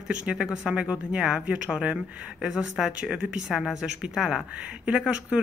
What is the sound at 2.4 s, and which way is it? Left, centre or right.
Speech, centre.